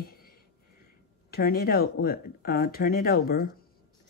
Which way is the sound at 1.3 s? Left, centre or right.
Left.